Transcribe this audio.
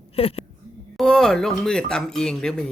โอ้ ลงมือตำเองเด้อมื้อนี้